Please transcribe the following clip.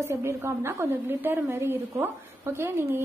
எப்படி இருக்கும் அப்படின்னா கொஞ்சம் கிளிட்டர் மாதிரி இருக்கும். ஓகே, நீங்கள்